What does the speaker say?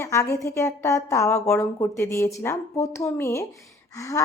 আগে থেকে একটা তাওয়া গরম করতে দিয়েছিলাম। প্রথমে।